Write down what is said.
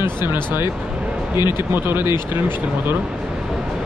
Sistemine sahip. Yeni tip motorla değiştirilmiştir motoru.